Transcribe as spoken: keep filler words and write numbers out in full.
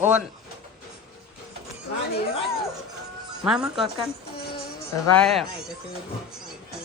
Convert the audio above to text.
อ้น มาดิ มามากอดกัน ไปไป ไอ้จะซื้อ.